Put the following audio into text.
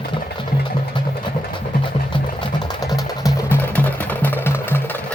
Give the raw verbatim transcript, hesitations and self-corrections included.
(no speech)